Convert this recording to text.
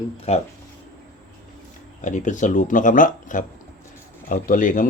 ครับ อันนี้เป็นสรุปเนาะครับเนาะ ครับ เอาตัวเลขง